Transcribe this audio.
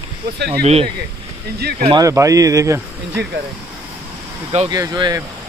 अभी हमारे भाई ये देखे इंजीर कर रहे गाँव के जो है।